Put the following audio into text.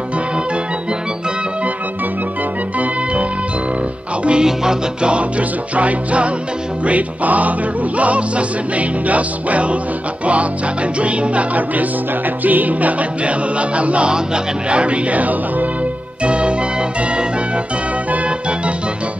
We are the daughters of Triton, great father who loves us and named us well. Aquata, Andrina, Arista, Atina, Adela, Alana, and Ariel.